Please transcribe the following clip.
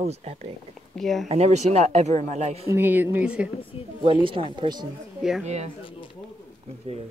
Was epic. Yeah. I never seen that ever in my life. Me too. Well, at least not in person. Yeah. Yeah.